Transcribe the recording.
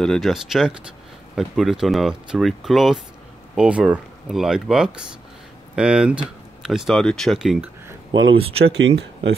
That I just checked. I put it on a 3 cloth over a light box and I started checking. While I was checking, I